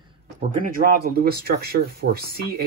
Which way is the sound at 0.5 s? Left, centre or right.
Right.